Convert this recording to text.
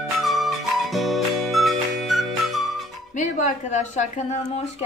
Merhaba arkadaşlar, kanalıma hoş geldiniz.